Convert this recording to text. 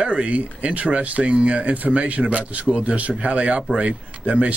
Very interesting information about the school district, how they operate, that may